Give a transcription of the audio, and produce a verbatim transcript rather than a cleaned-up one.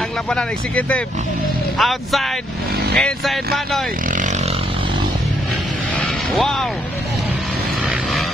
Ang labanan executive. Outside, inside Manoy. Wow.